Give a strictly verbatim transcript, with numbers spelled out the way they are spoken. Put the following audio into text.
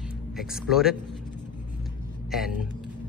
Exploded and